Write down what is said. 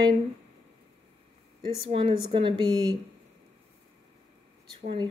This one is going to be 20.